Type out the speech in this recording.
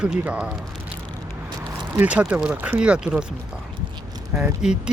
크기가 1차 때보다 크기가 줄었습니다. 이